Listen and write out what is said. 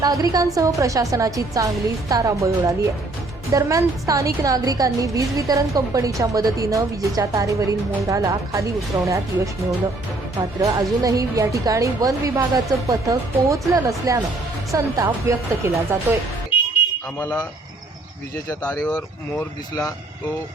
नागरिकांसह प्रशासनाची चांगलीच तारांबळ उडाली आहे. दरम्यान स्थानिक नागरिकांनी वीज वितरण कंपनीच्या मदतीनं विजेच्या तारेवरील मोराला खाली उतरवण्यात यश मिळवलं. मात्र अजूनही या ठिकाणी वन विभागाचं पथक पोहोचलं नसल्यानं संताप व्यक्त केला जातोय. आम्हाला विजेच्या तारेवर मोर दिसला तो.